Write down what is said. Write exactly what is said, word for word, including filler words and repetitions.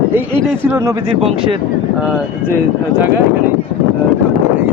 এই এইটাই ছিল নবীজির বংশের আহ, যে জায়গা এখানে। আহ,